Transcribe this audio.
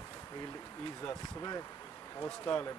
I za sve ostale.